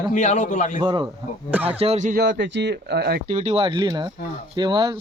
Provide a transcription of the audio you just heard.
मी आलो होतो लागले. बरोबर. मागच्या वर्षी जेव्हा त्याची ॲक्टिव्हिटी वाढली ना, तेव्हा.